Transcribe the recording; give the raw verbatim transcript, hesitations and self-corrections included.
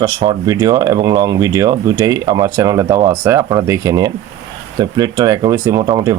Short video এবং long video দুইটাই আমার চ্যানেলে দেওয়া আছে, আপনারা দেখে নিন। তো প্লেটটার অ্যাকুরেসি মোটামুটি।